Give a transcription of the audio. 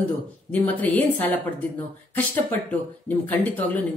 ನಿಮ್ಮ ಹತ್ರ ಏನ್ ಸಾಲ ಪಡೆದಿದ್ನೋ ಕಷ್ಟಪಟ್ಟು ನಿಮ್ ಖಂಡಿತವಾಗ್ಲೂ.